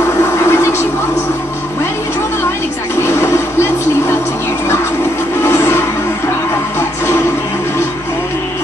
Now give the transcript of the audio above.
Everything she wants? Where do you draw the line exactly? Let's leave that to you, George.